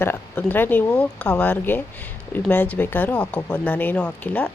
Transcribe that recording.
ಥರ ಅಂದರೆ ನೀವು ಕವರ್ಗೆ ಇಮೇಜ್ ಬೇಕಾದರೂ ಹಾಕ್ಕೊಬೋದು, ನಾನೇನೂ ಹಾಕಿಲ್ಲ.